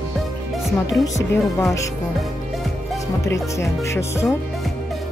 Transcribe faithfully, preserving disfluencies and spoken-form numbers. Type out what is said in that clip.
Смотрю себе рубашку. Смотрите, шестьсот.